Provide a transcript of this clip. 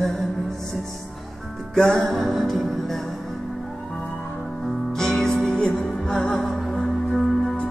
Resist the guiding light gives me the power.